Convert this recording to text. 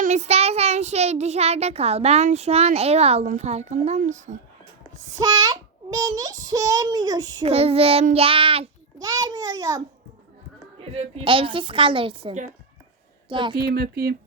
İstersen şey dışarıda kal. Ben şu an ev aldım, farkında mısın? Sen beni sevmiyorsun. Kızım gel. Gelmiyorum. Gel öpeyim. Evsiz kalırsın. Gel. Gel. Öpeyim öpeyim.